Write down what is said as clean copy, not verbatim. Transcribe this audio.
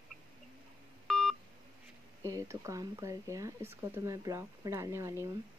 ये तो काम कर गया, इसको तो मैं ब्लॉक में डालने वाली हूँ।